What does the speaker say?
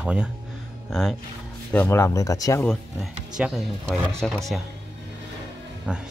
Nhá. Đấy, bây giờ nó làm lên cả chép luôn. Này, chép đây, quay chép qua xe. Này.